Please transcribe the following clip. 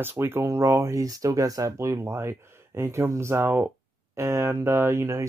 Last week on Raw, he still got that blue light and he comes out and, you know, he